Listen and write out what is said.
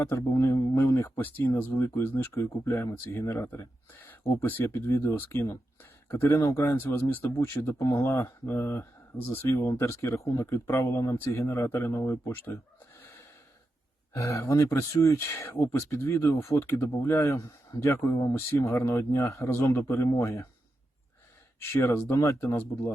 Бо ми в них постійно з великою знижкою купляємо ці генератори. Опис я під відео скину. Катерина Українцева з міста Бучі допомогла за свій волонтерський рахунок, відправила нам ці генератори новою поштою. Вони працюють, опис під відео, фотки додаю. Дякую вам усім, гарного дня, разом до перемоги. Ще раз, донатьте нас, будь ласка.